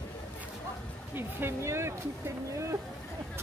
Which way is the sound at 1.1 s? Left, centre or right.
Right.